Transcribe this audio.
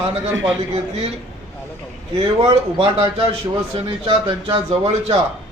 महानगरपालिकेतील केवळ उबाठाच्या, शिवसेनेच्या, त्यांच्या जवळच्या.